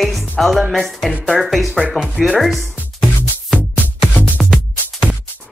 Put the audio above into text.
LMS interface for computers.